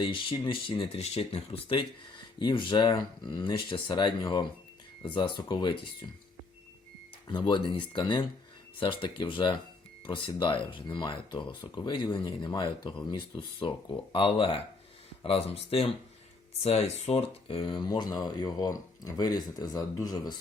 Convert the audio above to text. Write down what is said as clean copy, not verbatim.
Щільності, не тріщить, не хрустить і вже нижче середнього за соковитістю. Наводненість тканин все ж таки вже просідає, вже немає того соковиділення і немає того вмісту соку. Але разом з тим цей сорт можна його вирізати за дуже високою.